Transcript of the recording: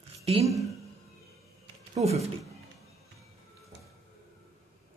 15,250.